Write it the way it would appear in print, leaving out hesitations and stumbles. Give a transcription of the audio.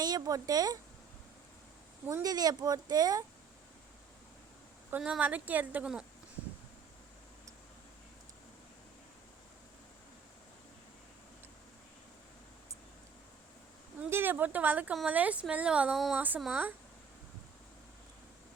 நெய்யை போட்டு முந்திரியை போட்டு கொஞ்சம் வதக்கி எடுத்துக்கணும். முந்திரியை போட்டு வதக்கும் போதே ஸ்மெல்லு வரும் வாசமாக.